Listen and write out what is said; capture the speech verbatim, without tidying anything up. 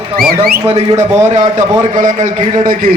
വടംവലിയുടെ പോരാട്ട പോർക്കളങ്ങൾ കീഴടക്കി.